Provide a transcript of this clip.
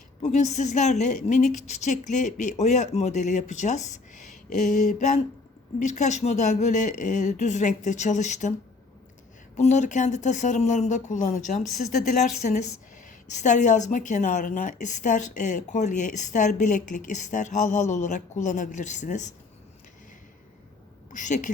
Bugün sizlerle minik çiçekli bir oya modeli yapacağız. Ben birkaç model böyle düz renkte çalıştım. Bunları kendi tasarımlarımda kullanacağım. Siz de dilerseniz ister yazma kenarına, ister kolye, ister bileklik, ister halhal olarak kullanabilirsiniz. Bu şekilde.